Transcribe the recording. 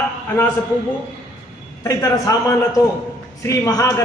అనాస పువ్వు తదితర సామాన్లతో శ్రీ మహాగణ.